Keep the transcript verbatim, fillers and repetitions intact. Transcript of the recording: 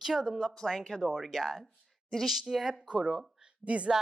İki adımla plank'e doğru gel. Dirişliği hep koru. Dizler.